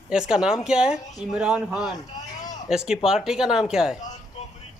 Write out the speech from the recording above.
इसका नाम क्या है? इमरान खान। इसकी पार्टी का नाम क्या है?